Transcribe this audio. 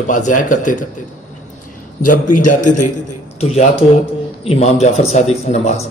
पास जाया करते थे। जब भी जाते थे तो या तो इमाम जाफ़र सादिक नमाज।